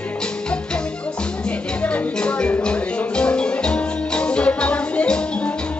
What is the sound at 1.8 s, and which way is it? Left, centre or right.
Music, centre.